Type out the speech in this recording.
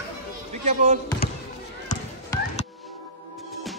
Be careful.